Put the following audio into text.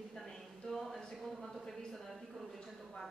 Indebitamento, secondo quanto previsto dall'articolo 204.